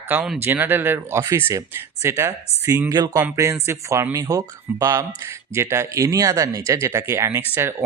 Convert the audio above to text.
Account জেনারেলের অফিসে, সেটা সিঙ্গেল কম্প্রিহেন্সিভ ফর্মই হোক বা যেটা any other nature, যেটাকে অ্যানেক্সার।